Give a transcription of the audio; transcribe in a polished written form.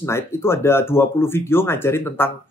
Night itu ada 20 video ngajarin tentang